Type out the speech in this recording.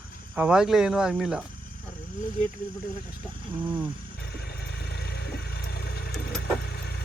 ಅವಾಗಲೇ ಏನೂ ಆಗಲಿಲ್ಲ. ಇನ್ನೂ ಗೇಟ್ ಬಿದ್ಬಿಟ್ಟಿದ್ರೆ ಕಷ್ಟ. ಹ್ಞೂ.